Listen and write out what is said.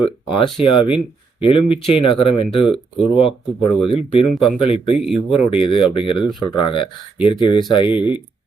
ஆசியாவின் எலுமிச்சை நகரம் என்று உருவாக்கப்படுவதில் பெரும் பங்களிப்பை இவருடையது அப்படிங்கிறது சொல்கிறாங்க. இயற்கை விவசாயி.